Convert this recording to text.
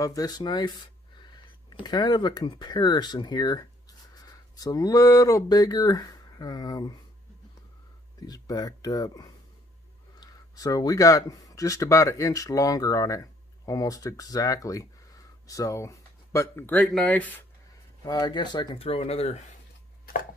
Of this knife. Kind of a comparison here. It's a little bigger. These backed up. So we got just about an inch longer on it, almost exactly. So, but great knife. I guess I can throw another.